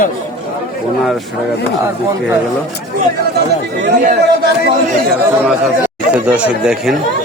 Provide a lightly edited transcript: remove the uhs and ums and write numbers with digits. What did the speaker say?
1500 টাকা দর্শক বিক্রি হয়ে গেল। দেখি আর কি মাছ আছে। তো দর্শক দেখেন।